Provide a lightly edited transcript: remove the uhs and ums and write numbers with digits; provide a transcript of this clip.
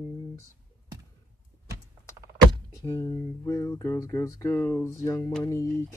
King Will, girls, girls, girls, Young Money.